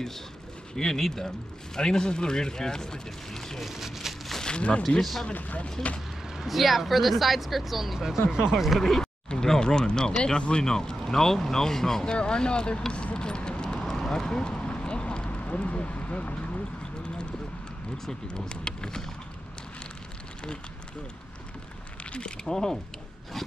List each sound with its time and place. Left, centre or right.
0.7 s speech: centre
3.6 s speech: centre
4.5 s speech: left
6.3 s speech: centre
8.7 s speech: centre
13.8 s a sound: centre; by 16.6 s left
17.9 s speech: centre
22.1 s speech: left